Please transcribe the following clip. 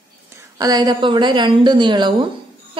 അതായത് അപ്പൊ ഇവിടെ രണ്ട് നീളവും.